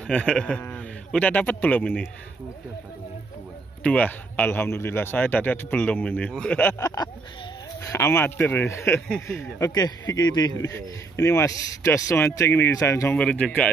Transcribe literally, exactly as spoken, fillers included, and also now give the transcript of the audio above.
Udah dapat belum ini? Sudah, baru dua. Dua. Alhamdulillah, saya dari tadi belum ini. Amatir. Oke, ini ini Mas Jos mancing ini saya sambar juga.